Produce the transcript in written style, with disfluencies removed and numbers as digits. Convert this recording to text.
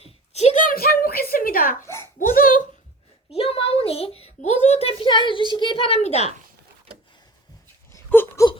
지금 상륙했습니다. 모두 위험하오니 모두 대피하여 주시기 바랍니다.